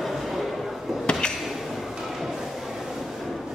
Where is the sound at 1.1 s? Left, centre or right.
Left.